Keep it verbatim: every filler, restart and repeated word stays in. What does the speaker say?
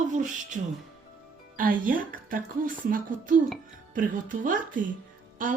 Борщу. А як таку смакоту приготувати?